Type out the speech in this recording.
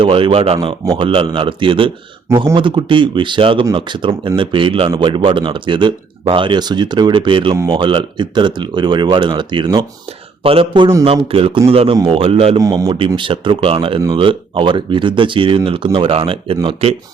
വഴിപാടാണ് മോഹൻലാൽ നടത്തിയത്. മുഹമ്മദ് കുട്ടി വിശാഖം നക്ഷത്രം എന്ന പേരിലാണ് വഴിപാട് നടത്തിയത്. ഭാര്യ സുചിത്രയുടെ പേരിലും മോഹൻലാൽ ഇത്തരത്തിൽ ഒരു വഴിപാട് നടത്തിയിരുന്നു. പലപ്പോഴും നാം കേൾക്കുന്നതാണ് മോഹൻലാലും മമ്മൂട്ടിയും ശത്രുക്കളാണ് എന്നത്, അവർ വിരുദ്ധ ചേരിയിൽ നിൽക്കുന്നവരാണ് എന്നൊക്കെ.